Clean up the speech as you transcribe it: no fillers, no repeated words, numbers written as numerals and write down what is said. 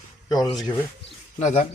Gördüğünüz gibi. Neden?